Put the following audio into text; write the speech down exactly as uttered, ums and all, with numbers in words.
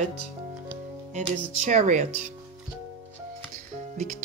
It is a chariot.